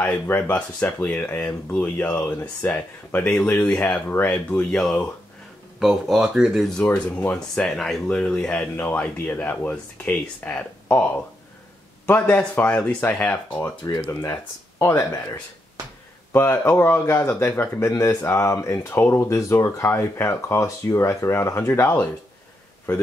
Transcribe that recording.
Redbuster separately and blue and yellow in the set. But they literally have red, blue, and yellow, both all three of their Zords in one set, and I literally had no idea that was the case at all. But that's fine. At least I have all three of them. That's all that matters. But overall, guys, I definitely recommend this. In total, this Zord cost you like around $100.